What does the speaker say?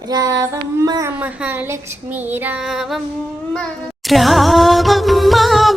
రావమ్మ Mahalakshmi రావమ్మ. రావమ్మ.